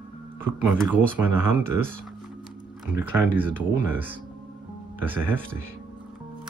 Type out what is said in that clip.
Guckt mal, wie groß meine Hand ist und wie klein diese Drohne ist. Das ist ja heftig.